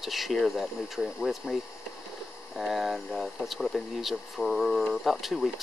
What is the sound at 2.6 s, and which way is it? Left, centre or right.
Speech, centre.